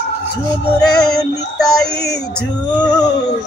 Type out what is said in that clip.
ଝୁଲୁରେ Nitai ଝୁଲ।